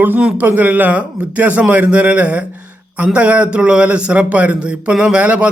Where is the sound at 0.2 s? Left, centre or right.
Centre.